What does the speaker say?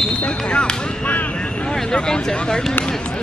He's okay. All right, their games are 30 minutes.